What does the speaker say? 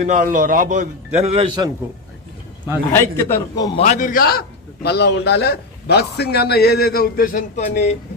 దినాల్లో రాబోయే జనరేషన్ కు ఐక్యతకు మాదిరిగా మళ్ళా ఉండాలి. భగత్ సింగ్ అన్న ఏదైతే ఉద్దేశంతో.